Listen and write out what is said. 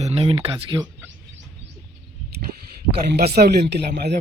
नवीन काच घेऊ, कारण बसवली ना तिला माझ्या.